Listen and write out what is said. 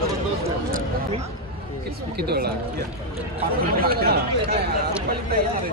किती वेळा?